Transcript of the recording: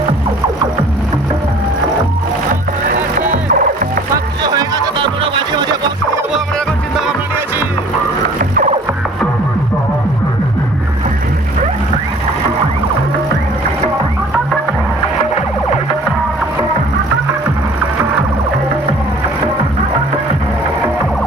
সব কিছু হয়ে গেছে, তারপরে বাজিয়ে বাজিয়ে বক্স নিয়ে যাবো আমরা, এখন চিন্তা ভাবনা নিয়েছি।